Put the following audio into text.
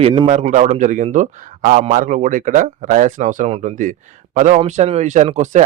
ఎన్ని మార్కులు రావడం జరిగిందో ఆ మార్కులు కూడా ఇక్కడ రాయాల్సిన అవసరం ఉంటుంది. 10వ అంశాన్ని విషయానికి వస్తే